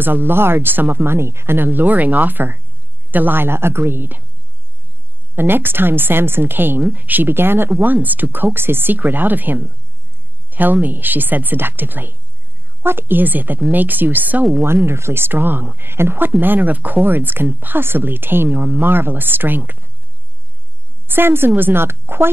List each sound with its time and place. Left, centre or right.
0.0 s a woman's voice: right
0.9 s speech: right
1.7 s a woman's voice: right
5.3 s a woman's voice: right
6.9 s speech: right
7.2 s a woman's voice: right
7.8 s speech: right
8.5 s a woman's voice: right
8.9 s speech: right
14.9 s a woman's voice: right
15.8 s a woman's voice: right
16.3 s a woman's voice: right
21.1 s a woman's voice: right
21.5 s a woman's voice: right